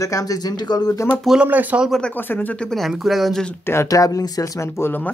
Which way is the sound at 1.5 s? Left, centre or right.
Right.